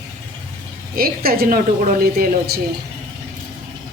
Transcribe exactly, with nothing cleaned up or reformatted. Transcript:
એક તજનો ટુકડો લીધેલો છે.